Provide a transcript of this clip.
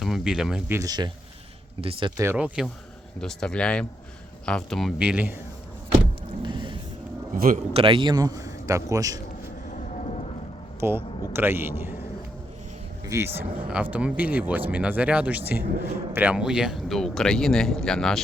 Автомобілями більше 10 років, доставляємо автомобілі в Україну, також по Україні. 8 автомобілів, 8 на зарядочці, прямує до України для наших.